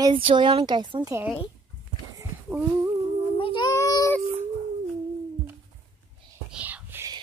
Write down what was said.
Is Juliana Gracelyn Terry. Ooh, my dress. Yeah.